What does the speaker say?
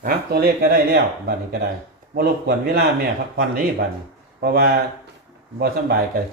อ่ะตัวเลขก็ได้แล้วบัดนี้ก็ได้บ่รบกวนเวลาแม่พักผ่อนเลยบัดนี้ เพราะว่า บ่สำบายก็